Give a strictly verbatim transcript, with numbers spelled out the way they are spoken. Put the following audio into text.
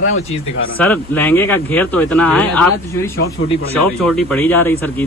वो चीज दिखा रहा हूँ। सर लहंगे का घेर तो इतना है, आप तो शॉप छोटी पड़ शॉप छोटी पड़ी जा रही सर की।